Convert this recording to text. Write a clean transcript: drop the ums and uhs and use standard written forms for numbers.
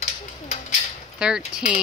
13.